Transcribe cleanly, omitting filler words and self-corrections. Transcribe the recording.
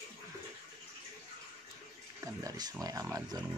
Ikan dari sungai Amazon.